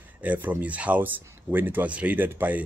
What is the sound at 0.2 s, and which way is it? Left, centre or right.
Speech, right.